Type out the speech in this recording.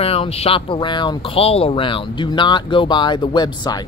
Around, shop around, call around. Do not go by the website.